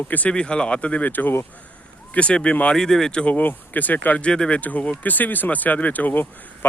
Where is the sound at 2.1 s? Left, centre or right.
Left.